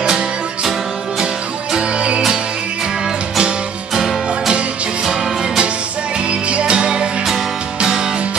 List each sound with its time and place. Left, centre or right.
1.2 s music: right
3.9 s music: centre
6.6 s music: right